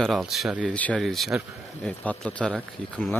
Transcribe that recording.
6'şer, 7'şer, 7'şer patlatarak yıkımla.